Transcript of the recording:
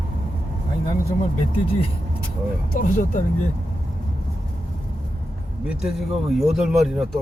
아니 나는 정말 멧돼지 떨어졌다는 게. 멧돼지가 8마리나.